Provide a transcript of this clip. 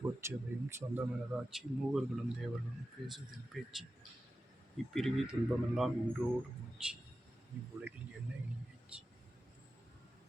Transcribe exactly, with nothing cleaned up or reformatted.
பொற்சபையும் சொந்தமென தாச்சி, மூவர்களும் தேவர்களும் பேசுதென் பேச்சு? இப்பிறவித் துன்பமெல்லாம் இன்றோடு போச்சு, இவ்வுலகில் என்ன இனி ஏச்சு?